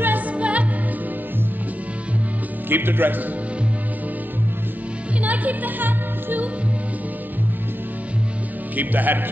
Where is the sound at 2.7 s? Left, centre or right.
Right.